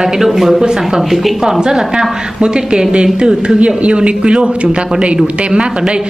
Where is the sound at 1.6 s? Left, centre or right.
Centre.